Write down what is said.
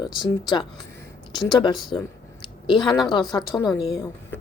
진짜 진짜 맛있어요. 이 하나가 4,000원이에요.